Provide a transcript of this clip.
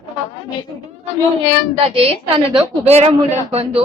ಮೂಲೆಯಿಂದ ದೇವಸ್ಥಾನದ ಕುಬೇರ ಮೂಲೆ ಬಂದು.